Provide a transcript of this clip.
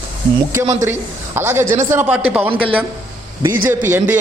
ముఖ్యమంత్రి, అలాగే Janasena party Pawan Kalyan, BJP NDA.